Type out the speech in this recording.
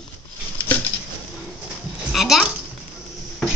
Ada.